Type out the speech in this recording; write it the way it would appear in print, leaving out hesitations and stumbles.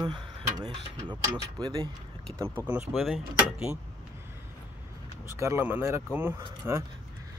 A ver, no nos puede. Aquí tampoco nos puede. Por aquí. Buscar la manera como.